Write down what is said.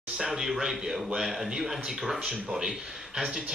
Saudi Arabia, where a new anti-corruption body has detected.